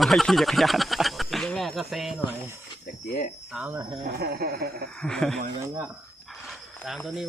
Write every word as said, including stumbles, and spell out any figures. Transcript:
ไม่ขี่จักรยาน ทีแรกๆก็เซหน่อย ตะเกีย ตามนะ บ่อยๆกันก็ ตามตัวนี้